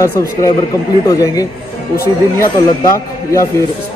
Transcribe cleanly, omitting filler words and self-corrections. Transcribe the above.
Subscriber complete हो जाएंगे उसी दिन या तो लद्दाख या फिर।